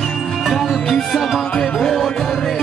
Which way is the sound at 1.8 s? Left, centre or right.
Centre.